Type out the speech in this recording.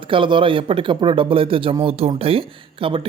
పథకాల ద్వారా ఎప్పటికప్పుడు డబ్బులు అయితే జమ అవుతూ ఉంటాయి. కాబట్టి.